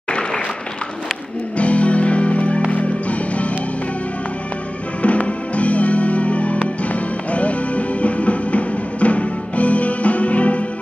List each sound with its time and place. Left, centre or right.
1.6 s music: left
5.0 s music: left